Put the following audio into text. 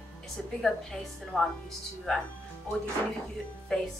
It's a bigger place than what I'm used to, and all these new faces.